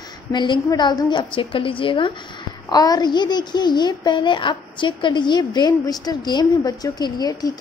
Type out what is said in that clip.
मैं लिंक में डाल दूँगी, आप चेक कर लीजिएगा। और ये देखिए, ये पहले आप चेक कर लीजिए, brain booster game है बच्चों के लिए, ठीक।